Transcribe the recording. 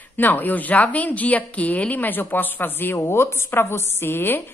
Não, eu já vendi aquele, mas eu posso fazer outros pra você.